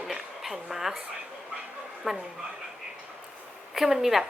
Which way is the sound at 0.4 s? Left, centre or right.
Centre.